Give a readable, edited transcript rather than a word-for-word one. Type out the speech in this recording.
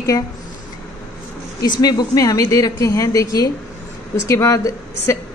है, इसमें बुक में हमें दे रखे हैं, देखिए। उसके बाद।